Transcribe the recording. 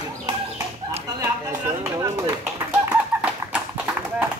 হাততালি, হাততালি।